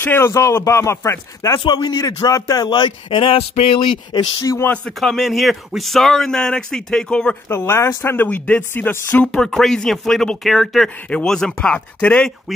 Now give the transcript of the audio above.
Channel's all about, my friends. That's why we need to drop that like and ask Bayley if she wants to come in here. We saw her in the NXT TakeOver. The last time that we did see the super crazy inflatable character, it wasn't popped. Today, we